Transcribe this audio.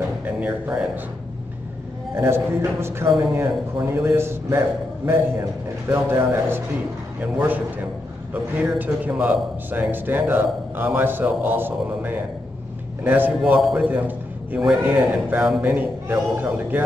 And near friends. And as Peter was coming in, Cornelius met him and fell down at his feet and worshipped him. But Peter took him up, saying, "Stand up, I myself also am a man." And as he walked with him, he went in and found many that were come together.